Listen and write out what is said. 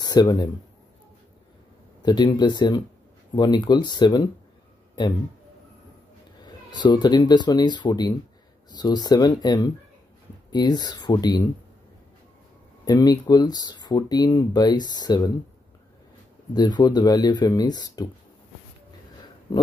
7m. 13 plus m 1 equals 7m. So 13 plus 1 is 14. So 7m is 14. M equals 14 by 7. Therefore, the value of m is 2. Now